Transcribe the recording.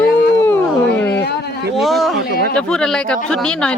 จะพูดอะไรกับชุดนี้หน่อย